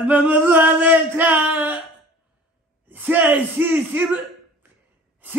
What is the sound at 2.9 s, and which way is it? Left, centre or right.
Speech, centre.